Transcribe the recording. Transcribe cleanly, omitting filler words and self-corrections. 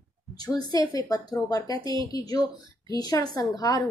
झुलसे हुए पत्थरों पर, कहते हैं कि जो भीषण संहार।